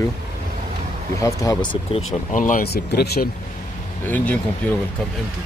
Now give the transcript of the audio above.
You have to have a subscription, online subscription. The engine computer will come empty.